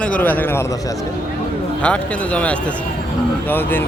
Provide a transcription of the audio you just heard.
গরু বেচা কেনা ভালো দর্শক আজকে হাট কিন্তু জমে আসতেছে যতদিন।